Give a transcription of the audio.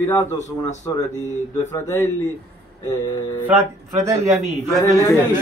Ispirato su una storia di due fratelli. Fratelli amici. Fratelli amici.